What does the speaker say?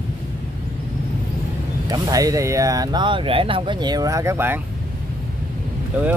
Cẩm thị thì nó rễ nó không có nhiều ha các bạn, chủ yếu.